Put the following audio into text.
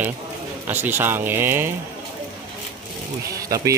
Asli Sange. Wih, tapi